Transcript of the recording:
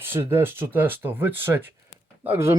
Przy deszczu też to wytrzeć. Także